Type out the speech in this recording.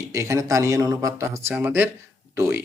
এখানে তানিয়ান অনুপাতটা হচ্ছে আমাদের 2।